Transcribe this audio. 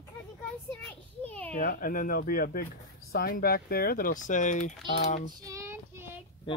Because you gotta sit right here. Yeah, and then there'll be a big sign back there that'll say Enchanted.